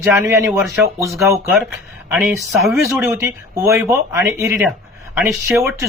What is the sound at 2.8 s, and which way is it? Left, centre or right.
Speech, centre.